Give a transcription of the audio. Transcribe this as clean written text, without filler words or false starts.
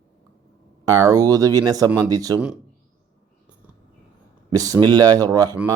അഊദുവിനെ സംബന്ധിച്ചും ബിസ്മില്ലാഹിർ റഹ്മാൻ.